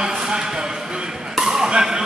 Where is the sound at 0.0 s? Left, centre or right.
Centre.